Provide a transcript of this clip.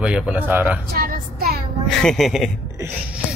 भाई अपना सारा। अच्छा रास्ता है वहाँ।